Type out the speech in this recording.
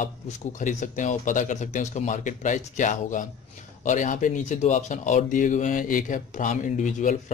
आप उसको खरीद सकते हैं और पता कर सकते हैं उसका मार्केट प्राइस क्या होगा। और यहाँ पे नीचे दो ऑप्शन और दिए हुए हैं, एक है फ्रॉम इंडिविजुअल।